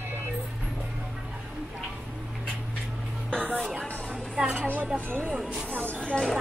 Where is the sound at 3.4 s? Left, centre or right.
Right.